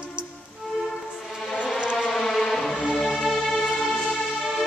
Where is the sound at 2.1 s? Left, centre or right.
Centre.